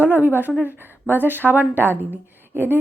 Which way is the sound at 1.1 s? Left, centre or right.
Right.